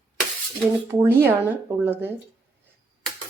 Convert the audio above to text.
ഇതിന് പുളിയാണ് ഉള്ളത്.